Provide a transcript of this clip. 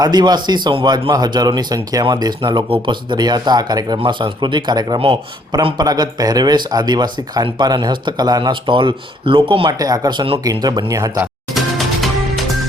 આદિવાસી સંવાદમાં હજારોની સંખ્યામાં દેશના લોકો ઉપસ્થિત રહ્યા હતા. આ કાર્યક્રમમાં સાંસ્કૃતિક કાર્યક્રમો, પરંપરાગત પહેરવેશ, આદિવાસી ખાનપાન અને હસ્તકલાના સ્ટોલ લોકો માટે આકર્ષણનું કેન્દ્ર બન્યા હતા.